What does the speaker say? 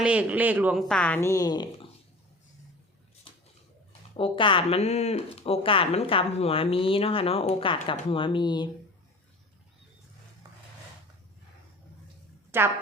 เลขหลวงตานี่ โอกาสมันกลับหัวมีเนาะค่ะเนาะโอกาสกลับหัวมี จับ